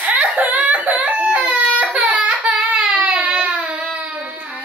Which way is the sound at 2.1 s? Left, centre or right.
Centre.